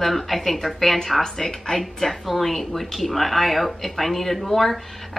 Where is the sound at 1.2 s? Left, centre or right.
Centre.